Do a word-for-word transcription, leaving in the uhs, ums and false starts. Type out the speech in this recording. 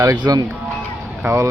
আরেকজন খাওয়ার।